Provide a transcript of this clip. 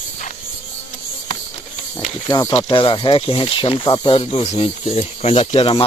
Aqui tem uma tapera ré que a gente chama de tapera dos índios, porque quando aqui era